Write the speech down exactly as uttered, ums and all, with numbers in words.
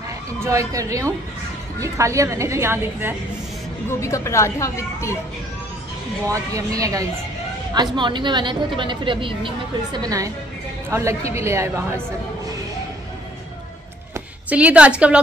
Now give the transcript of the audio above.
Enjoy कर रही हूँ। ये खा लिया मैंने जो यहाँ दिख रहा है, गोभी का पराठा विद टी, बहुत यम्मी है गाइस। आज मॉर्निंग में बने थे तो मैंने फिर अभी इवनिंग में फिर से बनाए और लकी भी ले आए बाहर से। चलिए तो आज का व्लॉग।